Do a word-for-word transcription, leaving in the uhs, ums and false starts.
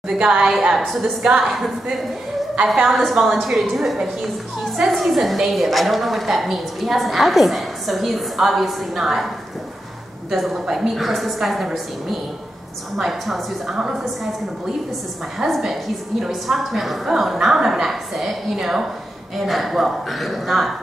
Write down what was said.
The guy, uh, so this guy, I found this volunteer to do it, but he's he says he's a native. I don't know what that means, but he has an I think- accent, so he's obviously not, doesn't look like me. Of course, this guy's never seen me. So I'm like telling Susan, I don't know if this guy's gonna believe this is my husband. He's, you know, he's talked to me on the phone, and I don't have an accent, you know, and uh, well, not.